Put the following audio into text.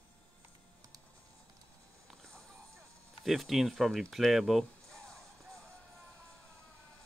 15 is probably playable.